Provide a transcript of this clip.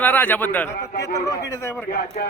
राजाबद्दल? ते तर रॉकेटच आहे बरं का.